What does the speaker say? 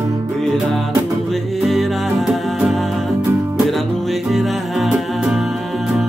Wera nuwera, wera nuwera.